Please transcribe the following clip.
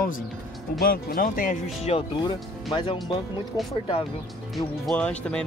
O banco não tem ajuste de altura, mas é um banco muito confortável. E o volante também.